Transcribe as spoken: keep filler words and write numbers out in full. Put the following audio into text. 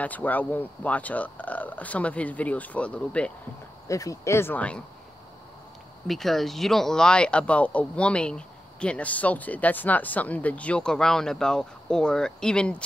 That's where I won't watch a, uh, some of his videos for a little bit if he is lying. Because you don't lie about a woman getting assaulted. That's not something to joke around about, or even.